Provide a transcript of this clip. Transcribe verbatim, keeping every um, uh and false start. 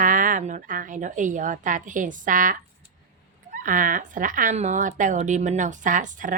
นอนอายนอเอยอตาเห็นซา อาสระอามอเตอดีมันนอสะสระ